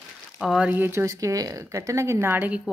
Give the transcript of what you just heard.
और ये जो इसके कहते हैं ना कि नाड़े की।